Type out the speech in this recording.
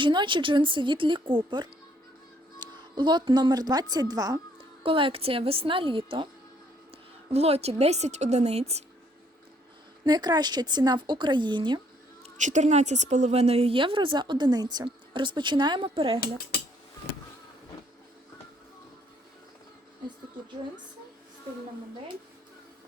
Жіночі джинси від Lee Cooper. Лот номер 22. Колекція весна-літо. В лоті 10 одиниць. Найкраща ціна в Україні 14,5 євро за одиницю. Розпочинаємо перегляд. Ось такі джинси, стильна модель.